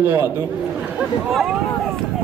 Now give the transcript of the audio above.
Лоду.